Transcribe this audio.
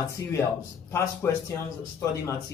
Materials, past questions, study materials.